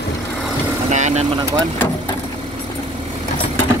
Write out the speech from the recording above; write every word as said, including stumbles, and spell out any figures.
Anaanan man ang kuan.